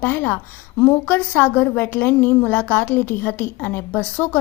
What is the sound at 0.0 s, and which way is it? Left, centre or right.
A woman's voice, left.